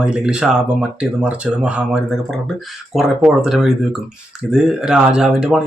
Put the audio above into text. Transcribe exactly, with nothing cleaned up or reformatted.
ഇല്ലെങ്കിൽ ശാപം, മറ്റേത് മറിച്ചത്, മഹാമാരി എന്നൊക്കെ പറഞ്ഞിട്ട് കുറേ പോഴത്തരം എഴുതി വെക്കും. ഇത് രാജാവിന്റെ പണി.